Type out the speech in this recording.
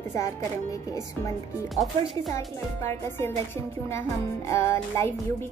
इंतज़ार करेंगे कि इस मंथ की ऑफर्स के साथ ही इस बार का सेल सेक्शन क्यों ना हम लाइव व्यू भी।